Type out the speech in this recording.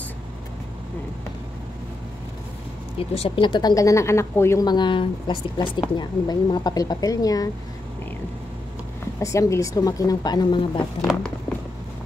Ayan. Ito siya, pinagtatanggal na ng anak ko yung mga plastic-plastic niya. Ano ba yung mga papel-papel niya. Ayan. Kasi ang bilis lumaki ng paa ng mga bata. No?